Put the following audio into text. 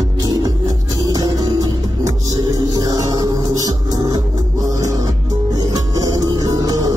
كبرت قلبي مصر يا عروسة منورة.